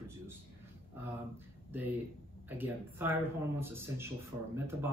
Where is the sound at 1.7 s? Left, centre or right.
Centre.